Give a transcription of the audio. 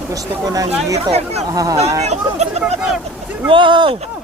Gusto ko ng hito. Wow!